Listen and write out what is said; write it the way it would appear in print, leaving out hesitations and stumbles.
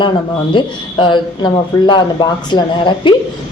நம்ம வந்து நம்ம ஃபுல்லாக அந்த பாக்ஸில் நிரப்பி.